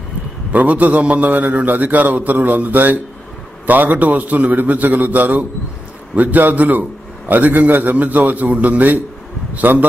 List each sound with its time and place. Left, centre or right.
0.5 s a man's voice: right